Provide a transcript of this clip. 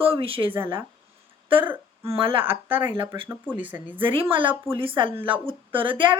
तो विषय झाला. तर मला आत्ता राहिला प्रश्न पोलिसांनी, जरी मला पोलिसांना उत्तर द्यावे.